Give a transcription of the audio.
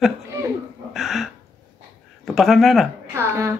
तो पसंद है ना? हाँ।